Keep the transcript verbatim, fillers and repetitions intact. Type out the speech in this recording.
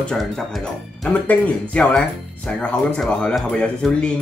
醬汁喺度。咁啊叮完之後咧，成個口感食落去咧，係會有少少黏。